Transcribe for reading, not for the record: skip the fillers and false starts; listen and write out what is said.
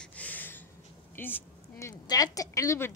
Is that the